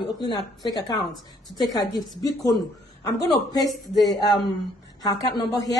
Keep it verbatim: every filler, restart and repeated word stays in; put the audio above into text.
Opening a fake account to take her gifts. Bikonu. I'm going to paste the um her account number here.